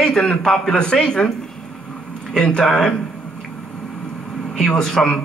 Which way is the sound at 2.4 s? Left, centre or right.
Centre.